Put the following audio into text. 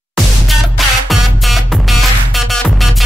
(no speech)